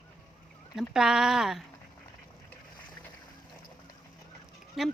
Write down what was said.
น้ำปลา น้ำ